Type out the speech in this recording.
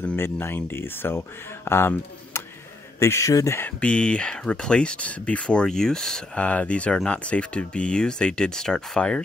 The mid-90s. So they should be replaced before use. These are not safe to be used. They did start fires.